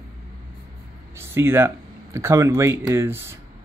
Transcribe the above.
See that the current rate is